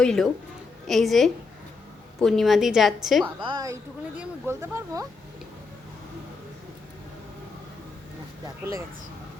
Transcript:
রইল। এই যে পূর্ণিমাদি যাচ্ছে। বাবা, এইটুকুনি দিয়ে আমি গলতে পারবো? যা গলে গেছে।